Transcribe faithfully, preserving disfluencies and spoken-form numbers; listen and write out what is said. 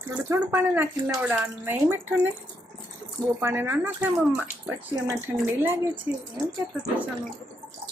થોડું થોડું પાણી નાખીને નવડાવવાનું નહીં મીઠું ને, બહુ પાણી ના નાખે મમ્મા, પછી અમને ઠંડી લાગે છે એમ કહેતો હતો સનુ.